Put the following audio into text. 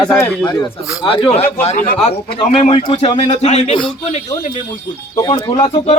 આ જો, આ તમે મૂક્યું છે, અમે નથી મૂક્યું. મેં મૂક્યું ને, કહો ને, મેં મૂક્યું. તો પણ ખુલાસો કરો.